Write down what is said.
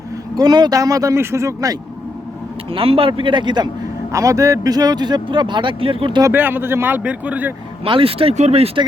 কোনো দামাদামি সুযোগ নাই। নাম্বার প্যাকেট একই দাম। আমাদের বিষয় হচ্ছে যে পুরো ভাড়া ক্লিয়ার করতে হবে। আমাদের যে মাল বের করে যে মাল স্ট্রাইক করবে, স্ট্রাইক।